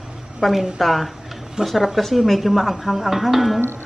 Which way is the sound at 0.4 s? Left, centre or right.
Centre.